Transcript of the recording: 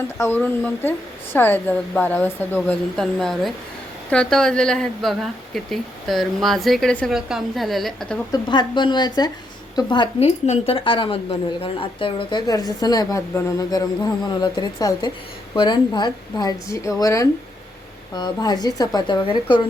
आवरून मग ते शाळेत जातात 12 वाजता दोघंजण, तन्मय आरोही. तर आता वाजलेले आहेत बघा किती. तर माझं इकडे सगळं काम झालेलं आहे. आता फक्त भात बनवायचा आहे. तो भात मी नंतर आरामात बनवेल, कारण आता एवढं काय गरजेचं नाही भात बनवणं. गरम गरम बनवला तरी चालते. वरण भात भाजी, वरण भाजी चपात्या वगैरे करून.